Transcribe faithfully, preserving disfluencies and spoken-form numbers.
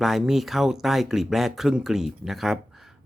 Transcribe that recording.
ลายมีดเข้าใต้กลีบแรกครึ่งกลีบนะครับ